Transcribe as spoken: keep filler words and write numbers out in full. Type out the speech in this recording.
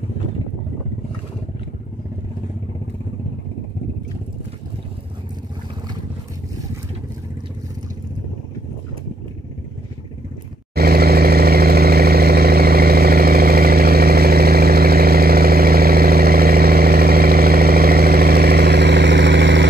(no speech)